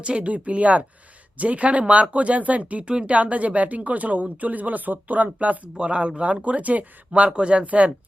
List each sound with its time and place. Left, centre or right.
0.0 s speech: right